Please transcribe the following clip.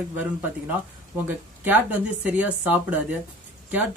வரும்னு பார்த்தீங்கன்னா, உங்க கேட் வந்து சரியா சாப்பிடாது. கேட்.